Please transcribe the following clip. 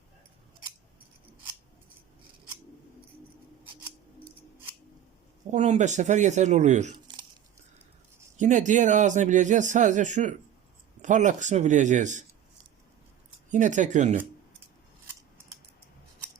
10-15 sefer yeterli oluyor. Yine diğer ağzını bileceğiz. Sadece şu parlak kısmı bileceğiz. Yine tek yönlü.